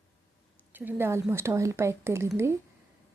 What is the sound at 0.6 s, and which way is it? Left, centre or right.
Speech, centre.